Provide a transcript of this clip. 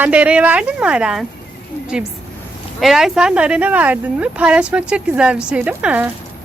Sen de Eray'a verdin mi Aren? Cips. Eray, sen de Aren'e verdin mi? Paylaşmak çok güzel bir şey, değil mi?